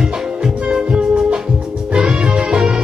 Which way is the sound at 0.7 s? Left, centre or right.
Centre.